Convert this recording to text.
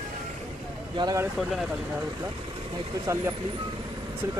याला गाड्या सोडल्या नाहीत अजून या रूटला. मग इकडे चालली आपली.